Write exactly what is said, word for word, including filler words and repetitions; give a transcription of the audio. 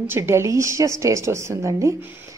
మంచి delicious taste వస్తుందండి.